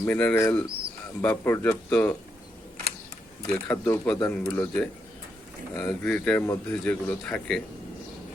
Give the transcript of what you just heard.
Mineral বা পর্যাপ্ত যে খাদ্য উপাদানগুলো যে গ্রিটের মধ্যে যেগুলো থাকে।